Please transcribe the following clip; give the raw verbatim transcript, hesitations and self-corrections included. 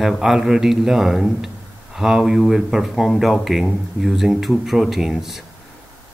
Have already learned how you will perform docking using two proteins.